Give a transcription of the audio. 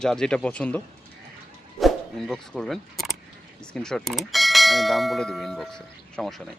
যার যেটা পছন্দ ইনবক্স করবেন, স্ক্রিনশট নিয়ে আমি দাম বলে দেবো ইনবক্সে, সমস্যা নেই।